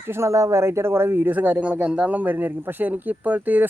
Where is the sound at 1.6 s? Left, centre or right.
Centre.